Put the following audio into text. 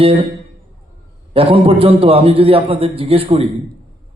এখন পর্যন্ত আমি যদি আপনাদের জিজ্ঞেস করি।